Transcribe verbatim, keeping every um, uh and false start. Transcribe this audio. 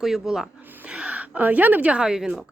Була. Е, Я не вдягаю вінок.